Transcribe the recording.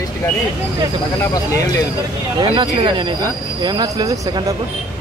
కానీ second half అసలు ఏం లేదు. ఏం నచ్చలేదు అన్నయ్య నీకు? ఏం నచ్చలేదు సెకండ్ హాఫ్?